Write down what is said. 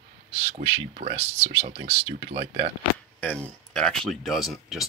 squishy breasts or something stupid like that. And it actually doesn't. Just